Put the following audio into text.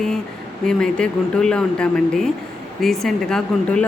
మేమైతే గుంటూరులో ఉంటామండి. రీసెంట్గా గుంటూరులో.